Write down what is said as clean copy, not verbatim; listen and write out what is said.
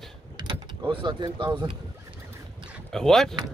Gosa 10,000. A what?